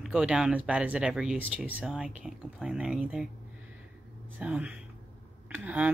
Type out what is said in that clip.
go down as bad as it ever used to, so I can't complain there either. So,